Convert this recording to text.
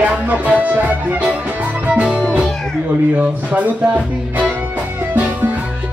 Hanno cacciati ed io li ho salutati.